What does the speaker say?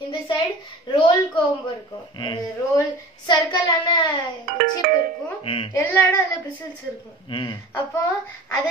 இந்த side role கோம்பு இருக்கும், role சர்க்கிளான chip இருக்கும், எல்லா இடம் அதுல பிரிசில்ஸ் இருக்கும். அப்போ அதை.